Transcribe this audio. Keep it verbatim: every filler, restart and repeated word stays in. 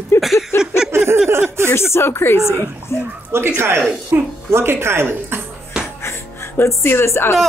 You're so crazy. Look at Kylie. Look at Kylie. Let's see this outfit.